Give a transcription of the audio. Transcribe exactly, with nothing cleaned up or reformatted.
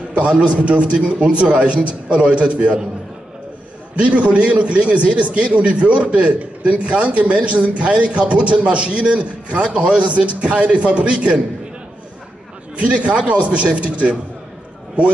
Behandlungsbedürftigen unzureichend erläutert werden. Liebe Kolleginnen und Kollegen, ihr seht, es geht um die Würde, denn kranke Menschen sind keine kaputten Maschinen, Krankenhäuser sind keine Fabriken. Viele Krankenhausbeschäftigte, hohe